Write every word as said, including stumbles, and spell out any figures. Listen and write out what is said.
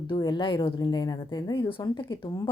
ಎಲ್ಲ ಇರೋದ್ರಿಂದ ಏನಾಗುತ್ತೆ ಅಂದರೆ ಇದು ಸೊಂಟಕ್ಕೆ ತುಂಬ.